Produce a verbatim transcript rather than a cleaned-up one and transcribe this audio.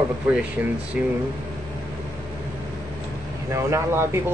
Of a Christian soon. You know, not a lot of people.